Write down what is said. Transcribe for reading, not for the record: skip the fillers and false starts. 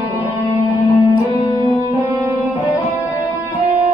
(no speech)